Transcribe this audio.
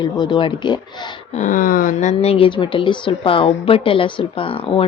ಹೇಳ್ಬೋದು ಅಡುಗೆ. ನನ್ನ ಎಂಗೇಜ್ಮೆಂಟಲ್ಲಿ ಸ್ವಲ್ಪ ಒಬ್ಬಟ್ಟೆಲ್ಲ ಸ್ವಲ್ಪ.